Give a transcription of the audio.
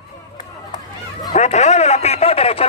Good yun, walang pito, diretso.